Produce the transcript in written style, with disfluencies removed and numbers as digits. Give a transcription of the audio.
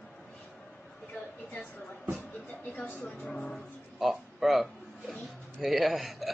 It does go like, it goes 243. Oh, bro. Me? Yeah.